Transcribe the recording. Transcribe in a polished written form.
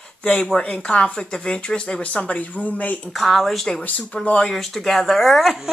They were in conflict of interest. They were somebody's roommate in college. They were super lawyers together.